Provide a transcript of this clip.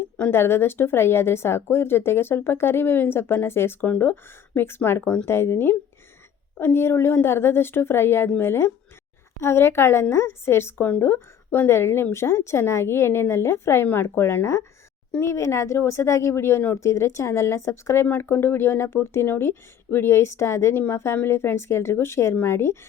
ಒಂದು ಅರ್ಧದಷ್ಟು ಫ್ರೈ ಆದರೆ ಸಾಕು. ಇದ್ರ ಜೊತೆಗೆ ಸ್ವಲ್ಪ ಕರಿಬೇವಿನ ಸೊಪ್ಪನ್ನು ಸೇರಿಸ್ಕೊಂಡು ಮಿಕ್ಸ್ ಮಾಡ್ಕೊತಾ ಇದ್ದೀನಿ. ಒಂದು ಈರುಳ್ಳಿ ಒಂದು ಅರ್ಧದಷ್ಟು ಫ್ರೈ ಆದಮೇಲೆ ಅವರೆಕಾಳನ್ನು ಸೇರಿಸ್ಕೊಂಡು ಒಂದೆರಡು ನಿಮಿಷ ಚೆನ್ನಾಗಿ ಎಣ್ಣೆಯಲ್ಲೇ ಫ್ರೈ ಮಾಡ್ಕೊಳ್ಳೋಣ. ನೀವೇನಾದರೂ ಹೊಸದಾಗಿ ವಿಡಿಯೋ ನೋಡ್ತಿದ್ರೆ ಚಾನಲ್ನ ಸಬ್ಸ್ಕ್ರೈಬ್ ಮಾಡಿಕೊಂಡು ವಿಡಿಯೋನ ಪೂರ್ತಿ ನೋಡಿ. ವಿಡಿಯೋ ಇಷ್ಟ ಆದರೆ ನಿಮ್ಮ ಫ್ಯಾಮಿಲಿ ಫ್ರೆಂಡ್ಸ್ಗೆ ಎಲ್ರಿಗೂ ಶೇರ್ ಮಾಡಿ.